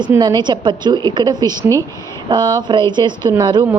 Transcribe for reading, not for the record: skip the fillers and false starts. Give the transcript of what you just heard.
చెప్పచ్చు. ఇక్కడ ఫిష్ని ఫ్రై చేస్తున్నారు.